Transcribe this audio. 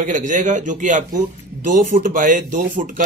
के लग जाएगा, जो कि आपको 2 foot by 2 foot का।